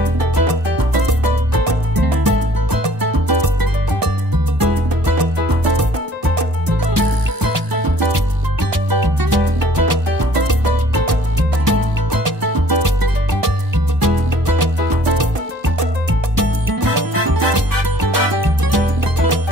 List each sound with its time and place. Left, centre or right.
0.2 s music: right
4.6 s music: right
7.0 s music: right
11.6 s music: right
16.3 s music: right